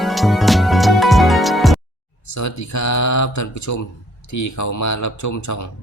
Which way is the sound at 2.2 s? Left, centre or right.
Left.